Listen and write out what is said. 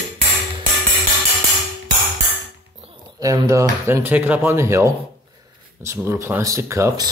And then take it up on the hill in some little plastic cups.